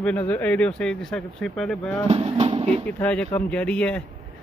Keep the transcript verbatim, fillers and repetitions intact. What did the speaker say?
नजर आई रहे उसे, जिस तरह तुसें पहले बया कि इत्थै अजें कम्म जारी है।